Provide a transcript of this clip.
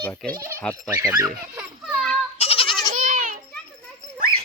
পাকে হাত পাখা দিয়ে।